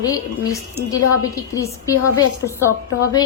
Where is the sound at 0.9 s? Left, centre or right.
Centre.